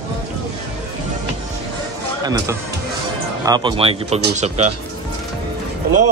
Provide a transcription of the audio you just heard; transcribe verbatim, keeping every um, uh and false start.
Ano to? Ah, pag makikipag-usap ka. Hello?